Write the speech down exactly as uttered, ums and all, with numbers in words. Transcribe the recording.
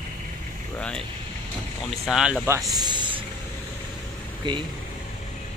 Right. Ito kami sa labas. Okay.